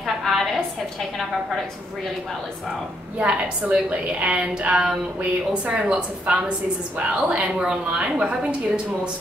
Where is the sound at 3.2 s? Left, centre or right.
Right.